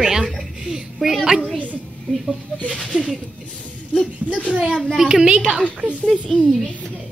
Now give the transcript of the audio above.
Look what I have now. We can make it on Christmas Eve.